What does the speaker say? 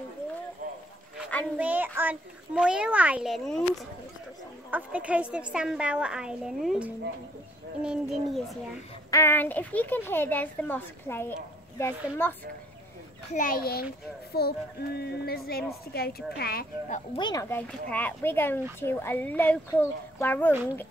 And we're on Moyo Island, off the coast of Sumbawa Island in Indonesia. And if you can hear, there's the mosque playing for Muslims to go to prayer, but we're not going to prayer. We're going to a local warung.